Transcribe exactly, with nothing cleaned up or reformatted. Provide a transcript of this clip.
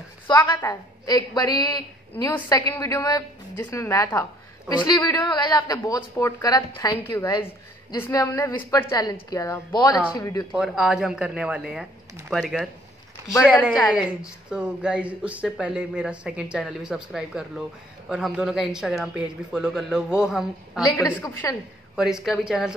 स्वागत है एक बारी new second video में जिसमें मैं था। पिछली वीडियो में गाइस आपने बहुत सपोर्ट करा, thank you guys, जिसमें हमने विस्पर चैलेंज किया था, बहुत अच्छी वीडियो थी। और आज हम करने वाले हैं burger burger challenge. तो गाइज उससे पहले मेरा सेकंड चैनल भी सब्सक्राइब कर लो और हम दोनों का इंस्टाग्राम पेज भी फॉलो कर लो, वो हम लिंक डिस्क्रिप्शन, और इसका भी चैनल।